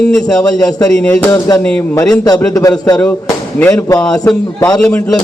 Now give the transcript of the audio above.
సేవలు చేస్తారు, ఈ నియోజకవర్గాన్ని మరింత అభివృద్ధి పరుస్తారు. నేను పార్లమెంట్లో.